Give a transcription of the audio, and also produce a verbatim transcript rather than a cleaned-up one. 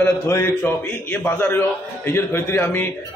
जाल्यार थंय एक शॉप. हे बाजार यो हेजेर खंय तरी आमी.